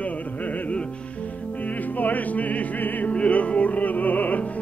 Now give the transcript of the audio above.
Hell. Ich weiß nicht, wie mir wurde.